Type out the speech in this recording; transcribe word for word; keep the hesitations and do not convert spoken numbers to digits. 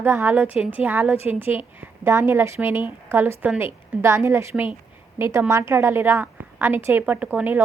ఆలోచించి ఆలోచించి ధాన్యలక్ష్మిని కలుస్తుంది. ధాన్యలక్ష్మి, నీతో మాట్లాడాలిరా అని చేపట్టుకొని.